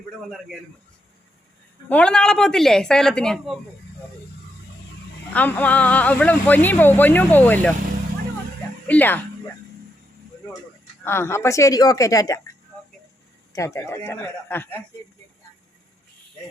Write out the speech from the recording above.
മോള് നാളെ പോകത്തില്ലേ സേലത്തിന്? ഇവളും പൊന്നിയും പോവും, പൊന്നും പോവുമല്ലോ. ഇല്ല. ആ, അപ്പൊ ശരി, ഓക്കെ, ടാറ്റ ടാറ്റ ടാറ്റ. ആ.